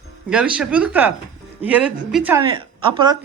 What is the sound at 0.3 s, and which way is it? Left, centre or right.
A woman's voice, centre.